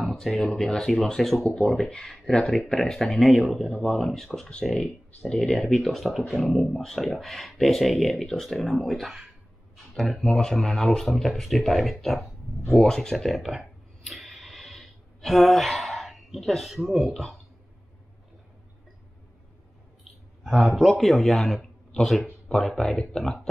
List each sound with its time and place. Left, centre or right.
0.0 s a sound: centre
0.6 s speech: centre
13.6 s a sound: centre
20.4 s speech: centre
21.3 s speech: centre
22.6 s speech: centre